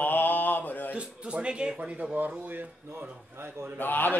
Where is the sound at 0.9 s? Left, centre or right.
Right.